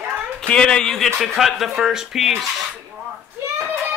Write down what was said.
Kiana, you get to cut the first piece.